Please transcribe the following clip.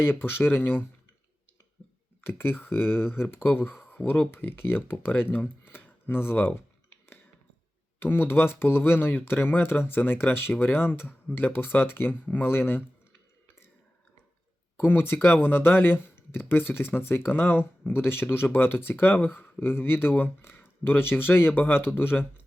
Поширенню таких грибкових хвороб, які я попередньо назвав. Тому 2,5-3 метра — це найкращий варіант для посадки малини. Кому цікаво надалі, підписуйтесь на цей канал, буде ще дуже багато цікавих відео. До речі, вже є багато дуже.